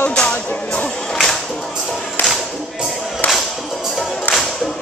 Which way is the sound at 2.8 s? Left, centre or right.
Centre.